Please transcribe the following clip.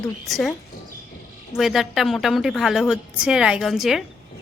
উঠছে, ওয়েদারটা মোটামুটি ভালো হচ্ছে রায়গঞ্জের।